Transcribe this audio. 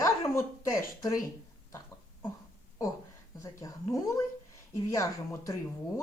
В'яжемо теж три. Так от, о, затягнули і в'яжемо три.